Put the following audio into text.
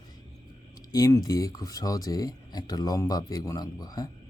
M দিয়ে খুব সহজে একটা লম্বা বেগুন আঁকবো। হ্যাঁ।